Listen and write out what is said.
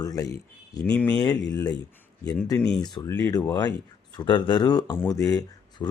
தொல்லை இனிமேல் இல்லை என்று நீ சொல்லிடுவாய் சுடர்தரு அமுதே.